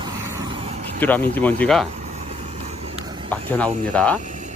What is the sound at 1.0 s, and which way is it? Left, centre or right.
Speech, centre.